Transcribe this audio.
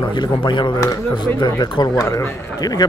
Aquí el compañero de Coldwater tiene que